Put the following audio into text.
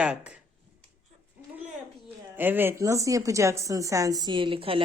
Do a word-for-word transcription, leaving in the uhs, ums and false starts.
Bunu yapayım. Evet, nasıl yapacaksın sen sihirli kalem?